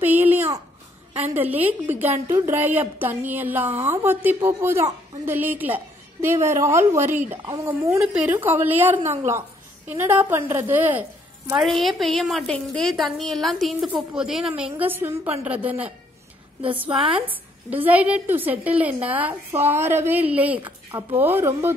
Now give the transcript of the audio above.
பெய்யலையாம். And the lake began to dry up. தண்ணியெல்லாம் வத்தி போதான் அந்த லேக்ல. They were all worried. அவங்க மூணு பேரும் கவலையாக இருந்தாங்களாம். என்னடா பண்ணுறது, மழையே பெய்ய மாட்டேங்குதே, தண்ணியெல்லாம் தீந்து போதே, நம்ம எங்கே ஸ்விம் பண்ணுறதுன்னு. The swans decided to settle in a faraway lake. அப்போது ரொம்ப